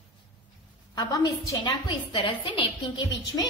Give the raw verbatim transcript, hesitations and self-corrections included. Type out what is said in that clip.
अब हम इस छेना को इस तरह से नैपकिन के बीच में।